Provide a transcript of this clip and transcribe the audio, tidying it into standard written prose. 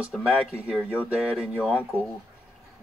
Mr. Mackey here, your dad and your uncle.